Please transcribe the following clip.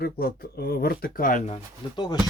Наприклад, вертикальна, для того,